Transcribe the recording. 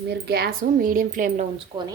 మీరు gas medium ఫ్లేమ్లో ఉంచుకొని.